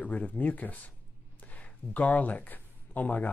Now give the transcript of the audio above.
Rid of mucus. Garlic. Oh my God.